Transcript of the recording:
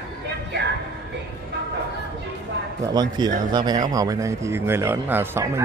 Dạ vâng, thì giá vé vào bên này thì người lớn là 60.